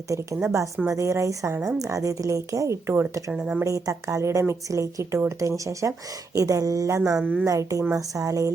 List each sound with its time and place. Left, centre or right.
0.4 s a woman's voice: right
3.3 s a woman's voice: centre
3.6 s a woman's voice: right
7.2 s a woman's voice: centre
7.4 s a woman's voice: right